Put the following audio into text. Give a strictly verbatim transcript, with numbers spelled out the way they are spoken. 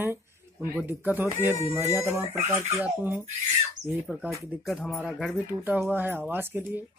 उनको दिक्कत होती है, बीमारियां तमाम प्रकार की आती हैं। यही प्रकार की दिक्कत, हमारा घर भी टूटा हुआ है आवास के लिए।